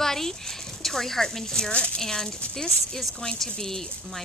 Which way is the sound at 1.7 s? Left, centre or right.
Left.